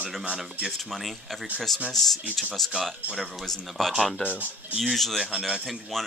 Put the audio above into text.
Amount of gift money every Christmas. Each of us got whatever was in the budget. A hundo. Usually a hundo. I think one.